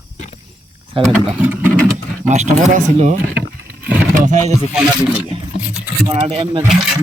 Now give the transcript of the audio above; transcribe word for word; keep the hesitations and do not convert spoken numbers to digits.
ছাড়া দিলাম। মাছটা বড় ছিল তো, ছাড়াই গেছে পনেরো দিন লেগে, পনেরো এমনি।